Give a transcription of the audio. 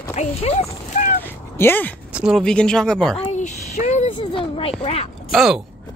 Are you sure this is route? Yeah, it's a little vegan chocolate bar. Are you sure this is the right route? Oh.